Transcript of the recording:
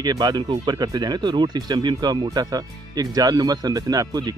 के बाद उनको ऊपर करते जाएंगे तो रूट सिस्टम भी उनका मोटा सा एक जालनुमा संरचना आपको दिखने।